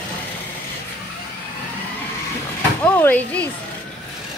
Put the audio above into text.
Holy jeez.